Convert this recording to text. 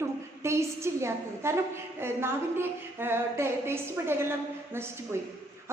Taste ഇല്ലാത്തത്. കാരണം നാവിന്റെ ടേസ്റ്റ് ബഡെല്ലാം നശിച്ചു പോയി.